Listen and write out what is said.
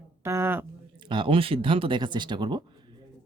একটা অনুসিদ্ধান্ত দেখার চেষ্টা করব।